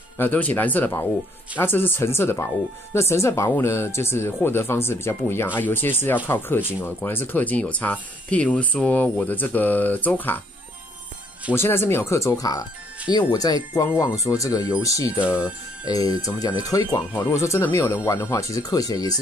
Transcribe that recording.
对不起，蓝色的宝物。那这是橙色的宝物。那橙色宝物呢，就是获得方式比较不一样啊，有些是要靠氪金哦，果然是氪金有差。譬如说我的这个周卡，我现在是没有氪周卡了，因为我在观望说这个游戏的，怎么讲呢？推广哈，如果说真的没有人玩的话，其实氪起来也是。